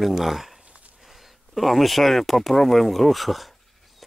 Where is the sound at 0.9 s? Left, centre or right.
Centre.